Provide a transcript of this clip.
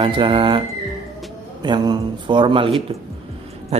Celana yang formal gitu. Nah,